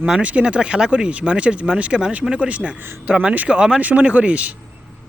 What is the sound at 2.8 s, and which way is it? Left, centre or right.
Speech, right.